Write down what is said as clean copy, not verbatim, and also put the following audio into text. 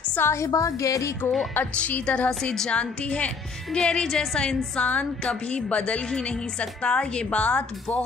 साहिबा गैरी को अच्छी तरह से जानती है। गैरी जैसा इंसान कभी बदल ही नहीं सकता, ये बात।